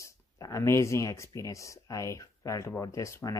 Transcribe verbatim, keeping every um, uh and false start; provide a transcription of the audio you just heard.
The amazing experience I felt about this one.